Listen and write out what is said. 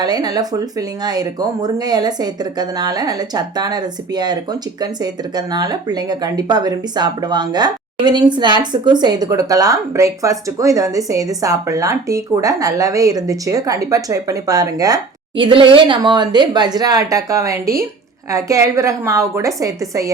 நல்லா ஃபுல்ஃபில்லிங்காக இருக்கும். முருங்கை இலை சேர்த்துருக்கிறதுனால நல்ல சத்தான ரெசிபியாக இருக்கும். சிக்கன் சேர்த்துருக்கிறதுனால பிள்ளைங்க கண்டிப்பாக விரும்பி சாப்பிடுவாங்க. ஈவினிங் ஸ்நாக்ஸுக்கும் செய்து கொடுக்கலாம், பிரேக்ஃபாஸ்ட்டுக்கும் இதை வந்து செய்து சாப்பிட்லாம். டீ கூட நல்லாவே இருந்துச்சு. கண்டிப்பாக ட்ரை பண்ணி பாருங்கள். இதுலேயே நம்ம வந்து பஜ்ரா ஆட்டாக்கா வேண்டி கேழ்வரகு மாவு கூட சேர்த்து செய்ய.